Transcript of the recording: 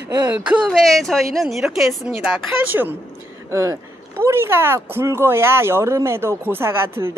그 외에 저희는 이렇게 했습니다. 칼슘. 뿌리가 굵어야 여름에도 고사가 덜.